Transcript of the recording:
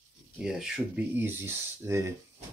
Yeah, should be easy.